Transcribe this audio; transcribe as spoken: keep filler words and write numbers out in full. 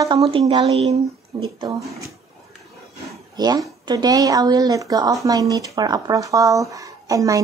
Kamu tinggalin gitu ya. Today I will let go of my need for approval and my.